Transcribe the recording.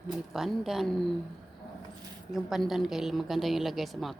May pandan. Yung pandan kay maganda yung ilagay sa mga